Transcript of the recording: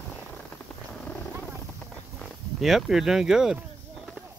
Yep, you're doing good.